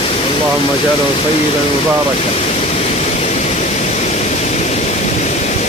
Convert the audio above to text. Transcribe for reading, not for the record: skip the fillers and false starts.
اللهم اجعله صيبا مباركا.